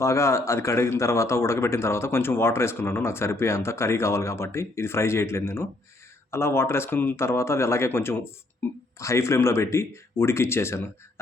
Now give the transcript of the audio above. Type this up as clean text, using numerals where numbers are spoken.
బాగా అది కడిగిన తర్వాత, ఉడకబెట్టిన తర్వాత కొంచెం వాటర్ వేసుకున్నాను. నాకు సరిపోయేంత కర్రీ కావాలి కాబట్టి ఇది ఫ్రై చేయట్లేదు నేను. అలా వాటర్ వేసుకున్న తర్వాత అది అలాగే కొంచెం హై ఫ్లేమ్లో పెట్టి ఉడికిచ్చేసాను.